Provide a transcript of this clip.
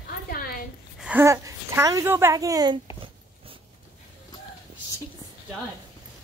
I'm done. Time to go back in. She's done.